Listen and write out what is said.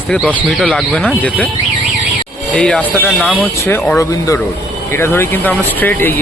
থেকে 10 মিনিটও লাগবে না যেতে। এই রাস্তাটার নাম হচ্ছে অরবিন্দ রোড। এটা ধরে কিন্তু আমরা স্ট্রেট এগিয়ে।